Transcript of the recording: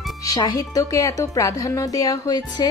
সাহিত্যকে এত প্রাধান্য দেয়া হয়েছে।